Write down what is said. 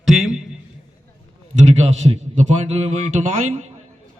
Team Durgashree. The point will be moving to 9.